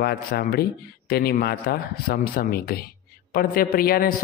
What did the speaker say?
વાત સાંભળી તેની માતા સમસમી ગઈ, પણ તે પ્રિયાને.